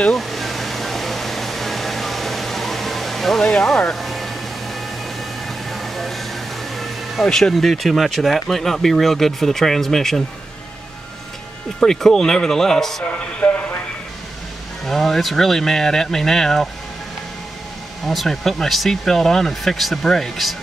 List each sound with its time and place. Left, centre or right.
0.1 s air conditioning: centre
5.7 s a sound: centre
7.5 s speech: centre
11.8 s speech: centre
13.4 s a sound: centre
14.9 s speech: centre
18.0 s speech: centre